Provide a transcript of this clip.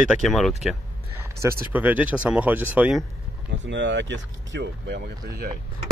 I takie malutkie. Chcesz coś powiedzieć o samochodzie swoim? No to no jak jest Q, bo ja mogę powiedzieć ej.